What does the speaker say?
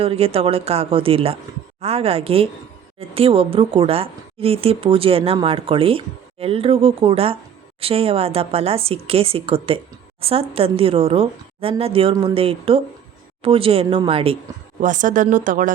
ಅವರಿಗೆ ತಗೊಳಕ್ಕಾಗೋದಿಲ್ಲ. ಹಾಗಾಗಿ ಪ್ರತಿಯೊಬ್ಬರು ಕೂಡ ಈ ರೀತಿ ಪೂಜೆಯನ್ನು ಮಾಡ್ಕೊಳ್ಳಿ. ಎಲ್ರಿಗೂ ಕೂಡ ಅಕ್ಷಯವಾದ ಫಲ ಸಿಕ್ಕೇ ಸಿಕ್ಕುತ್ತೆ. ಹೊಸ ತಂದಿರೋರು ಅದನ್ನು ದೇವ್ರ ಮುಂದೆ ಇಟ್ಟು ಪೂಜೆಯನ್ನು ಮಾಡಿ. ಹೊಸದನ್ನು ತಗೊಳ್ಳೋ.